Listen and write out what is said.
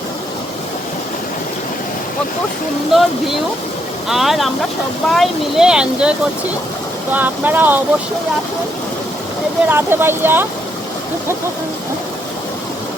কত সুন্দর ভিউ, আর আমরা সবাই মিলে এনজয় করছি। তো আপনারা অবশ্যই আসুন। এই যে রাধে ভাইয়া।